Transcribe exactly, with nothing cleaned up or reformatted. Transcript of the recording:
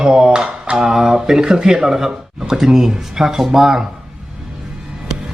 ห่ออ่าเป็นเครื่องเทศเรานะครับเราก็จะมีผ้าขาวบาง